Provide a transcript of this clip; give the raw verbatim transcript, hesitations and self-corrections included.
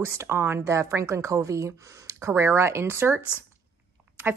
On the Franklin Covey Carrera inserts. I